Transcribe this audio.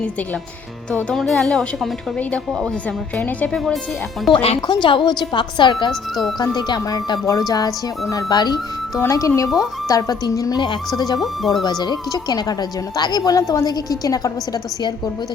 দেখলাম। তো তোমরা জানলে অবশ্যই কমেন্ট করবে। এই দেখো, অবশেষে আমরা ট্রেনে চেপে পড়েছি এখন। তো এখন যাবো হচ্ছে পার্ক সার্কাস। তো ওখান থেকে আমার একটা বড় যা আছে ওনার বাড়ি, তো ওনাকে নেব, তারপর তিনজন মিলে একসাথে যাব বড় বাজারে কিছু কেনাকাটার জন্য। তো আগেই বললাম তোমাদেরকে কী কেনাকাটবো সেটা তো শেয়ার করবোই। তো।